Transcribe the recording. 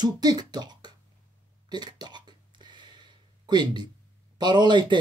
Su TikTok. TikTok. Quindi, parola ai te.